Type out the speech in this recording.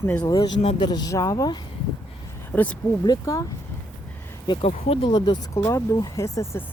Незалежна держава, республіка, яка входила до складу СССР.